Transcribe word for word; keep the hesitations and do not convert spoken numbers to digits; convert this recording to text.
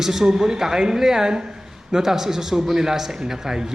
Isusubo ni, kakainin nila yan, no, tapos isusubo nila sa inakay.